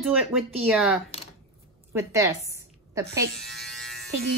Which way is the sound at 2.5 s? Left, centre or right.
Centre.